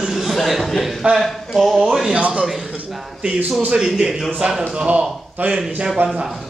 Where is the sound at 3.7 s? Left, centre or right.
Centre.